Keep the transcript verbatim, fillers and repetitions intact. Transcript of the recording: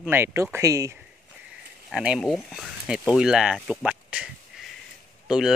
Này trước khi anh em uống thì tôi là chuột bạch, tôi.